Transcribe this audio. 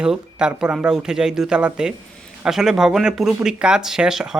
হোক, তারপর আমরা উঠে যাই দোতলাতে। আসলে ভবনের পুরোপুরি কাজ শেষ।